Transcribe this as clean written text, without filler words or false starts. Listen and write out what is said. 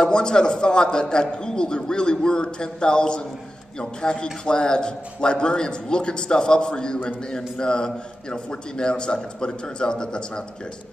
I once had a thought that at Google there really were 10,000 khaki-clad librarians looking stuff up for you in 14 nanoseconds, but it turns out that that's not the case.